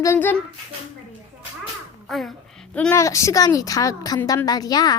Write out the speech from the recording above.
누나 시간이 다 간단 말이야.